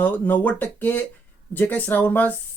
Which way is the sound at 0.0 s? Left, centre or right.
Left.